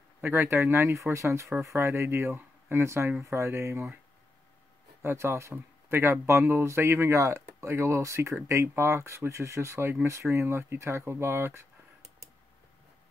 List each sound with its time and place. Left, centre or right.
0.2 s speech: right
5.0 s speech: right